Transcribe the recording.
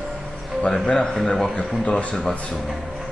Fare bene a prendere qualche punto d'osservazione.